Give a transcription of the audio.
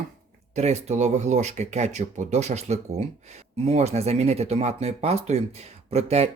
3 столових ложки кетчупу до шашлику. Можна замінити томатною пастою, проте